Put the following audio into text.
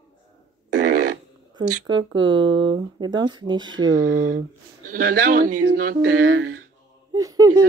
Coco, you don't finish you. No, that one is not. It's